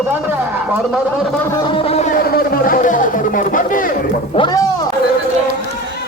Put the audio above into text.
மாடு மாடு மாடு மாடு மாடு மாடு மாடு மாடு மாடு மாடு மாடு மாடு.